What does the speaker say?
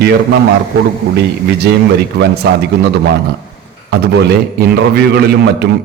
ഉയർന്ന മാർക്കോടുകൂടി വിജയം വരിക്കുവാൻ സാധിക്കുന്നതുമാണ്. അതുപോലെ ഇന്റർവ്യൂകളിലും മറ്റും